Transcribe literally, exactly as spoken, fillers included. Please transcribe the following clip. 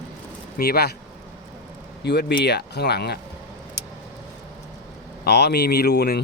มีป่ะ USB อ่ะ ข้างหลังอ่ะ อ๋อ มีมีรูหนึ่ง